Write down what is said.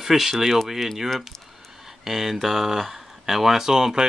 Officially over here in Europe, and when I saw on